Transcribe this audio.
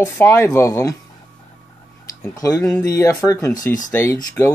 Five of them, including the frequency stage, go